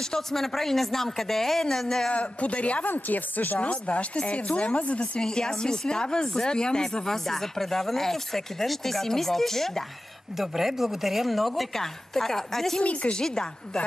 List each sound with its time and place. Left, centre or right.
0.1 s speech: centre
2.0 s speech: left
2.9 s speech: left
3.5 s speech: left
5.2 s speech: centre
10.3 s speech: centre
12.8 s speech: left
13.2 s speech: left